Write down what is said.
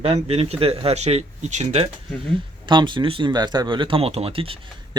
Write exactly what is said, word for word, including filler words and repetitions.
Ben benimki de her şey içinde. Hı hı. Tam sinüs inverter, böyle tam otomatik.